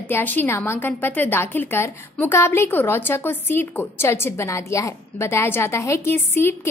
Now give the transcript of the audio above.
प्रत्याशी नामांकन पत्र दाखिल कर मुकाबले को रोचक और सीट को चर्चित बना दिया है। बताया जाता है कि इस सीट के